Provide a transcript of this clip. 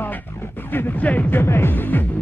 See the change you make.